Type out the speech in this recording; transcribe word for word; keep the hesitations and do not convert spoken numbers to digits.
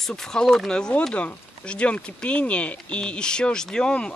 Суп в холодную воду, ждем кипения и еще ждем.